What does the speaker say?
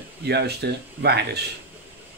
Juiste waardes.